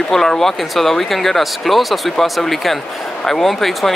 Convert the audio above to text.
People are walking so that we can get as close as we possibly can. I won't pay 20.